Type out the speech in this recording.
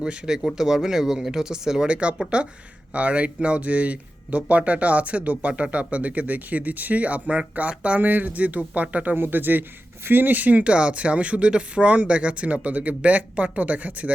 সেটাই করতে পারবেন। এবং এটা হচ্ছে সেলোয়ারের কাপড়টা। আর রাইট now যেই দোপাট্টাটা আছে, দোপাট্টাটা আপনাদেরকে দেখিয়ে দিচ্ছি। আপনার কাতানের যে দোপাট্টাটার মধ্যে যেই ফিনিশিংটা আছে, আমি শুধু এটা ফ্রন্ট দেখাচ্ছি না, আপনাদেরকে ব্যাক পার্টটাও দেখাচ্ছি।